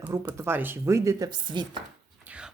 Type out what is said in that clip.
Група товаришів, вийдете в світ.